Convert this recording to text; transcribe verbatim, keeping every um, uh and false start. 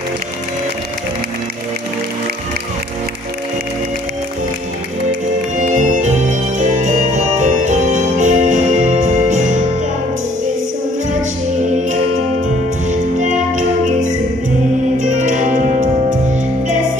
Tak duge su noći, tak dugi su dnevi, bez.